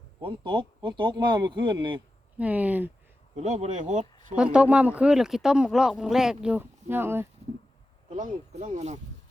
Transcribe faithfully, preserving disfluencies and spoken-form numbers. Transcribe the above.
ฝนตกฝนตกมาเมื่อคืนนี่ แม่น ก็เลยบ่ได้ฮด ฝนตกมาเมื่อคืนแล้วขี้ต้มหมกลอกหมกแรกอยู่น้องเอ้ย กำลังกำลังอันน่ะ